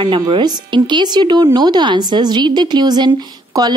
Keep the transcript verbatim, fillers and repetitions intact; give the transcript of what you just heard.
Numbers. In case you don't know the answers, read the clues in column.